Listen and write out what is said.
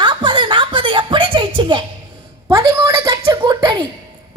40 40 எப்படி ஜெயிச்சிங்க? 13 கட்சி கூட்டணி.